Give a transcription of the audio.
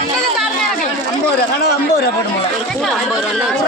50 ரூபா கனவு 50 ரூபா போட்டு. ஒரு கூடை 50 ரூபான்னு.